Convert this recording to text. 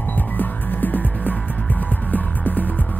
(no speech)